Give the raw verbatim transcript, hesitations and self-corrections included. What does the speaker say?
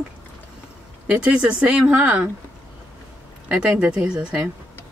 They taste the same, huh? I think they taste the same.